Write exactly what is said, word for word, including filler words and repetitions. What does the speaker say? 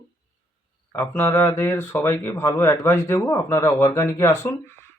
আপনাদের সবাইকে ভালো অ্যাডভাইস দেবো, আপনারা অর্গানিকে আসুন।